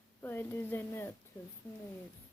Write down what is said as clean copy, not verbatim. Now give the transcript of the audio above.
Böyle üzerine atıyorsun, uyuyorsun.